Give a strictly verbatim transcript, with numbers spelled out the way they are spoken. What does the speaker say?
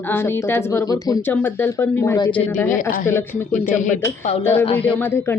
आणि त्याचबरोबर कुंचमबद्दल पण मी माहिती देणार आहे, अष्टलक्ष्मी कुंचमबद्दल. तर व्हिडिओमध्ये.